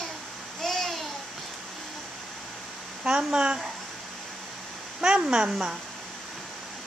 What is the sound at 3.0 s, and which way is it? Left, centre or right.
Speech, centre.